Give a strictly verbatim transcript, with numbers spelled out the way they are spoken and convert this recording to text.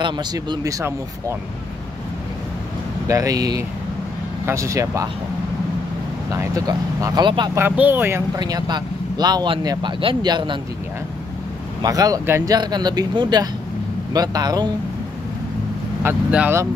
Masih belum bisa move on dari kasusnya Pak Ahok. Nah itu kok. Nah kalau Pak Prabowo yang ternyata lawannya Pak Ganjar nantinya, maka Ganjar akan lebih mudah bertarung dalam.